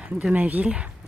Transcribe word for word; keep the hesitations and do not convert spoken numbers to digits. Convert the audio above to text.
de ma ville.